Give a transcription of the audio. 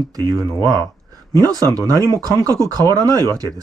っていうのは、皆さんと何も感覚変わらないわけです。